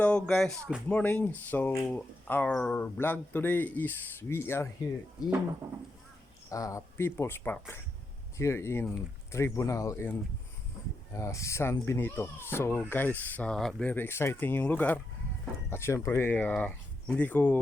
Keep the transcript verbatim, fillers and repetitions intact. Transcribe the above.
Hello guys, good morning. So our vlog today is we are here in uh, People's Park here in Tribunal in uh, San Benito. So guys, uh, very exciting yung lugar. At syempre uh, hindi ko.